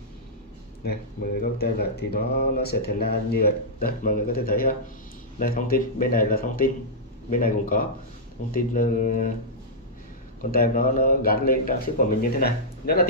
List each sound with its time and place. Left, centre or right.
0.8 s speech: left
10.4 s speech: left